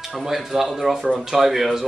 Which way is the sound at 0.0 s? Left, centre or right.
Centre.